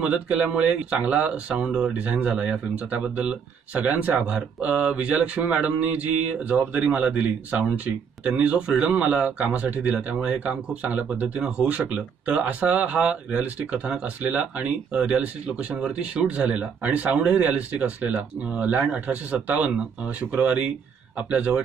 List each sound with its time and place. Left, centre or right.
0.0 s speech: centre